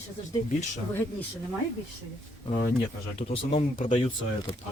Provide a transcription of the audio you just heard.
Завжди Більше? Вигідніше, немає більшої? Нет, на жаль, тут в основном продаются этот.